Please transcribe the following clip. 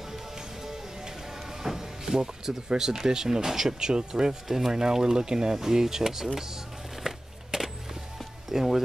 Welcome to the first edition of Trip Chill Thrift, and right now we're looking at VHSs. And where